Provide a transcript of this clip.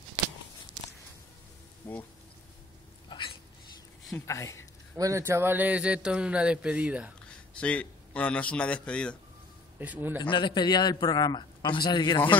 Uf. Ay. Bueno, chavales, esto es una despedida. Sí, bueno, no es una despedida. Es una. Es una despedida del programa. Vamos a seguir haciendo.